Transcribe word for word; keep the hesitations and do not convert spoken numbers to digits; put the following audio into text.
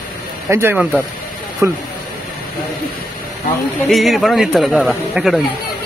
Enjoy ಮಾಡ್ತಾರೆ full. ಈ ಈ ಬಣ್ಣದಿತ್ತಲ್ಲ ದಾದ ಎಕಡೆ.